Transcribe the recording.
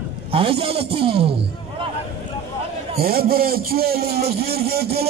Ai jal thïn. Ee bërë cuɛɛl Makir ke këlë.